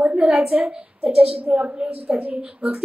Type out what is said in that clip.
राहायचं आहे, त्याच्याशी ते आपली त्याची भक्ती.